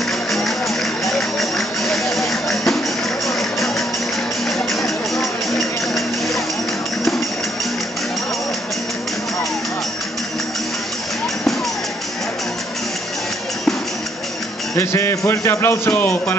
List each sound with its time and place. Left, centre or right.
1.0 s music: centre
14.8 s a man's voice: left